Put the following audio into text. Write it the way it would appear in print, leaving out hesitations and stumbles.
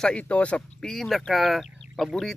Isa ito sa pinaka paborito.